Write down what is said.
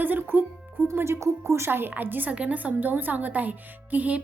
जर खूप खूप म्हणजे खूप खुश आहे. आजी सगळ्यांना समजावून सांगत आहे की हे.